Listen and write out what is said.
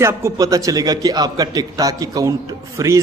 आपको पता चलेगा कि आपका TikTok account freeze.